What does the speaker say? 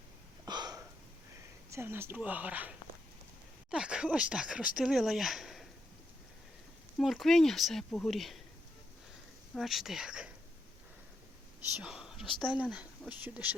О, це в нас друга гора. Так, ось так розстелила я морквиня все по горі. Бачите як. Все, розстелене. Ось сюди ще.